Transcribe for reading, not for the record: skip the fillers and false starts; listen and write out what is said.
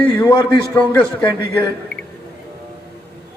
You are the strongest candidate.